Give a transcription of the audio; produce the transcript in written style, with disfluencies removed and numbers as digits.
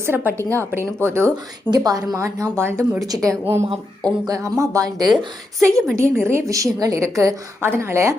அவசரப்பட்டீங்க அப்படின்னு போது, இங்கே பாருமா, நான் வாழ்ந்து முடிச்சுட்டேன். உங்க அம்மா வாழ்ந்து செய்ய வேண்டிய நிறைய விஷயங்கள் இருக்கு. அதனால